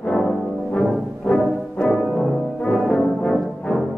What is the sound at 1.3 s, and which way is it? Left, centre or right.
Music, centre.